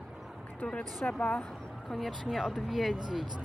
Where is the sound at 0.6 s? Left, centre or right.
Left.